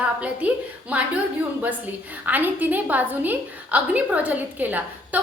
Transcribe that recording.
आपल्या ती मांडीवर घेऊन बसली आणि तिने बाजूनी अग्नी प्रज्वलित केला. तो.